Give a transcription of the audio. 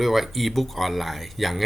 เรียกว่า e-book ออนไลน์อย่าง